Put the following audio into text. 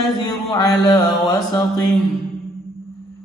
على وسطه.